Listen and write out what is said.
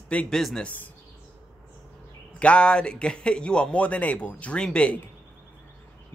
Big business. God, you are more than able. Dream big.